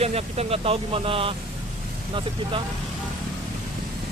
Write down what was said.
Ya, kita nggak tahu gimana nasib kita.